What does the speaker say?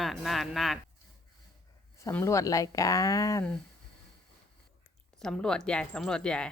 นั่นนั่น สำรวจรายการ สำรวจใหญ่สำรวจใหญ่